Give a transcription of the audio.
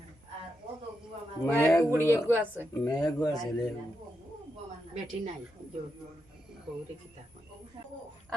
মেয়ে। বুড়ি এগু আছে। মেয়ে গো, ছেলে। বেটি নাই, বউরে কিতা।